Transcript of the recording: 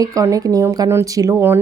অনেক নিয়মকানুন ছিল।